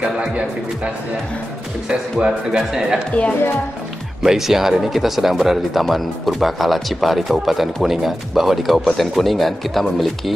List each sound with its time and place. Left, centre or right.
1.9 s speech: centre
4.2 s speech: centre